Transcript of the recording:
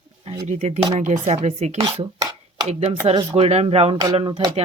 આવી રીતે ધીમા ગેસે આપણે શેકીશું. એકદમ સરસ ગોલ્ડન બ્રાઉન કલરનું થાય ત્યાં.